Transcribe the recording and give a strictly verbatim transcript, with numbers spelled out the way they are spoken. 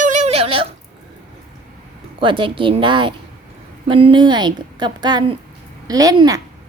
เร็วเร็วเร็ว กว่าจะกินได้ มันเหนื่อยกับการ เล่นน่ะ